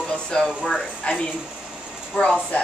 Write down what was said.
So we're all set.